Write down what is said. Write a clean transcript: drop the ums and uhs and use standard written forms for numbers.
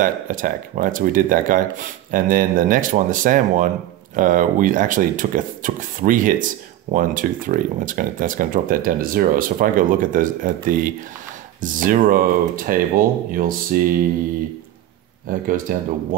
That attack, right? So we did that guy. And then the next one, the SAM one, we actually took 3 hits. 1, 2, 3. That's gonna drop that down to 0. So if I go look at the 0 table, you'll see that goes down to